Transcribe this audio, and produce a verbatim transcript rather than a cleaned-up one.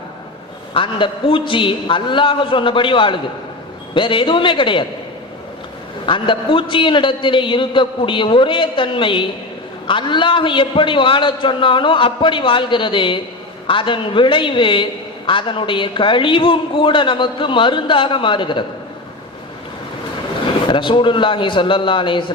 அந்த பூச்சி அல்லாஹ் சொன்னபடி வாழுது, வேற எதுவுமே கிடையாது. அந்த பூச்சியினிடத்திலே இருக்கக்கூடிய ஒரே தன்மை, அல்லாஹ் எப்படி வாழச் சொன்னானோ அப்படி வாழ்கிறது. அதன் விளைவு அதனுடைய கழிவும் கூட நமக்கு மருந்தாக மாறுகிறது. ரசூலுல்லாஹி ஸல்லல்லாஹு அலைஹி.